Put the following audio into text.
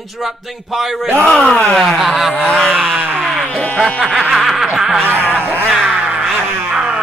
Interrupting pirate.